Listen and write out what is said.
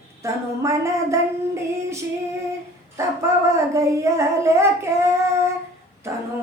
ತನು ಮನ ದಂಡಿಸಿ ತಪವಗೈಯಲೇಕೆ ತನು.